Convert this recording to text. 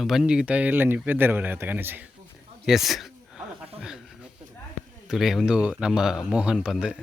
ಬಂಜಿಗೆ ಎಲ್ಲ ನೀವು ಪೆದ್ದರ ಬರತ್ತ ಗಣೇಶ್. ಎಸ್, ತುಲೆ ಒಂದು ನಮ್ಮ ಮೋಹನ್ ಪಂದ್.